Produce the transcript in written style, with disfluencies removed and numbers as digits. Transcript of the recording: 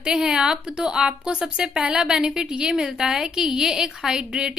हैं आप तो आपको सबसे पहला बेनिफिट ये मिलता है कि ये एक हाइड्रेटिंग।